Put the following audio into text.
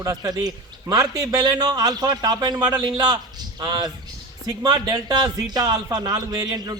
కూడా వస్తుంది. Maruti Baleno alpha top end model. ఇందులో sigma, delta, zeta, alpha నాలుగు వేరియంట్లు.